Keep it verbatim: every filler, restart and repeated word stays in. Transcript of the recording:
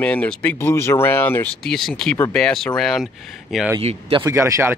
In. There's big blues around. There's decent keeper bass around. You know, you definitely got a shot at